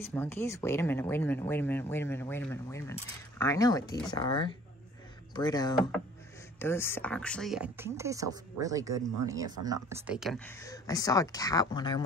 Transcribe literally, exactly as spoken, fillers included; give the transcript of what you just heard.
These monkeys? Wait a minute, wait a minute, wait a minute, wait a minute, wait a minute, wait a minute. I know what these are. Brito. Those actually, I think they sell for really good money, if I'm not mistaken. I saw a cat one. I